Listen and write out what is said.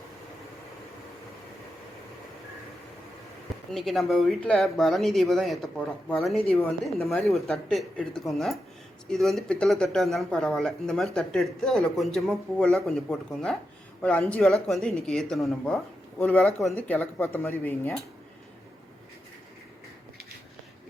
இன்றைக்கி நம்ம வீட்டில் பரணி தீபம் தான் ஏற்ற போகிறோம். பரணி தீபம் வந்து இந்த மாதிரி ஒரு தட்டு எடுத்துக்கோங்க. இது வந்து பித்தளை தட்டாக இருந்தாலும் பரவாயில்ல. இந்த மாதிரி தட்டு எடுத்து அதில் கொஞ்சமாக பூவெல்லாம் கொஞ்சம் போட்டுக்கோங்க. ஒரு 5 விளக்கு வந்து இன்றைக்கி ஏற்றணும் நம்ம. ஒரு விளக்கு வந்து கிழக்கு பார்த்த மாதிரி வைங்க.